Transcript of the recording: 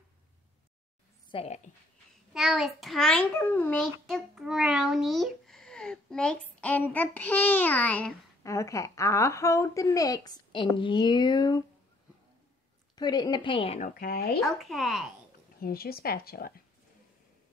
Say it. Now it's time to make the brownie mix in the pan. Okay, I'll hold the mix and you put it in the pan, okay? Okay. Here's your spatula.